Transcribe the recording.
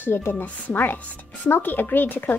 He had been the smartest. Smokey agreed to coach.